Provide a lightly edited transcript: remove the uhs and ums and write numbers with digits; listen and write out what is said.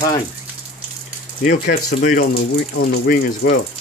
Pain. He'll catch the meat on the wing as well.